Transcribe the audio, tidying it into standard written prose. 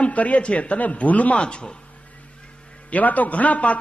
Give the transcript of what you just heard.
કરીએ છીએ, તમે ભૂલમાં છો. એવા તો ઘણા પાત્ર.